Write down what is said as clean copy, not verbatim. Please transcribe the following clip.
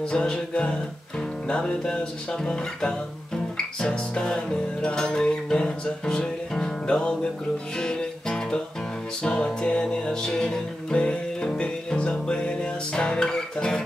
Зажигаю, наблюдаю за собой там. Со стороны раны не зажили, долго кружили, кто снова тени ожили. Мы любили, забыли, оставили там.